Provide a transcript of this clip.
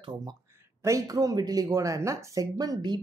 Trauma. ட்ரைக்ரோம் விட்டிலிகோனா என்ன? Segment deep.